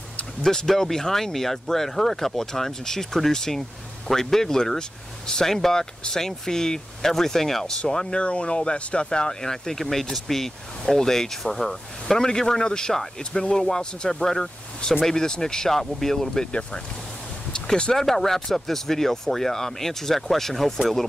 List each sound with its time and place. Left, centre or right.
0.4 s speech: centre
7.8 s speech: left
17.9 s speech: centre